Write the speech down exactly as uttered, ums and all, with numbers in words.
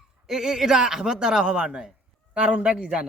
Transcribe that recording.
এ- এ- এটা আমার দ্বারা হবার নয়। কারণটা কি জানা?